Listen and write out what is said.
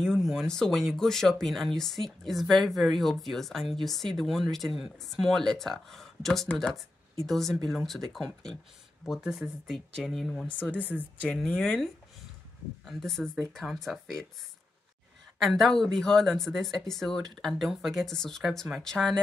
One. So when you go shopping and you see, it's very, very obvious, and you see the one written in small letter, just know that it doesn't belong to the company. But this is the genuine one. So this is genuine and this is the counterfeit. And that will be all on today's episode. And don't forget to subscribe to my channel.